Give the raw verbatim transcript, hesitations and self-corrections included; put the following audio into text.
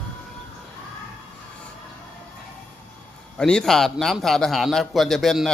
อันนี้ถาดน้ำถาดอาหารนะครับควรจะเป็น